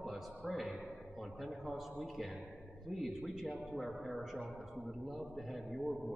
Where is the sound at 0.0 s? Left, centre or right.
Centre.